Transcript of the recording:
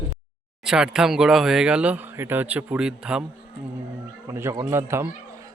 চার ধাম ঘোরা হয়ে গেল। এটা হচ্ছে পুরীর ধাম, মানে জগন্নাথ ধাম।